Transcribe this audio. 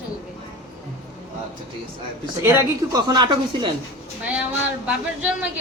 আচ্ছা ঠিক আছে। এর আগে কি কখনো আটক হয়েছিলেন? ভাই আমার বাপের জন্ম।